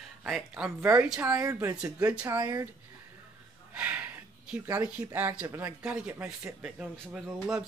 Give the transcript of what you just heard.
I'm very tired, but it's a good tired. Got to keep active, and I got to get my Fitbit going because I would love